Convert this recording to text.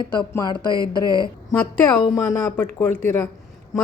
ತಪ್ಪು ಮಾಡ್ತಾ ಇದ್ದರೆ ಮತ್ತೆ ಅವಮಾನ ಪಟ್ಕೊಳ್ತೀರ.